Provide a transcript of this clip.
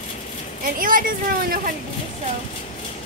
And Eli doesn't really know how to do this, so.